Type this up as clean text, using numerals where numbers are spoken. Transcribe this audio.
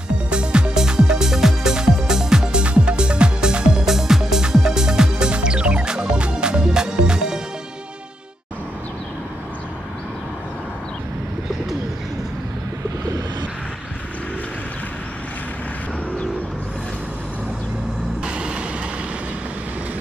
(no speech)